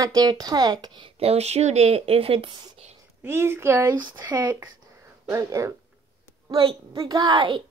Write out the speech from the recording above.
Not their tech, they'll shoot it. If it's these guys' techs, like the guy.